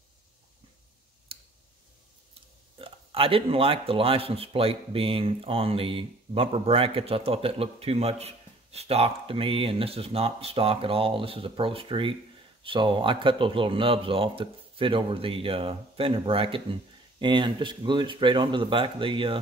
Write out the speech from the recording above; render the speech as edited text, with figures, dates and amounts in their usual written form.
I didn't like the license plate being on the bumper brackets. I thought that looked too much stock to me, and this is not stock at all. This is a ProStreet. So I cut those little nubs off that fit over the fender bracket and just glued it straight onto the back of the